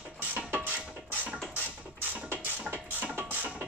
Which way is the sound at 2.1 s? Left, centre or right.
Right.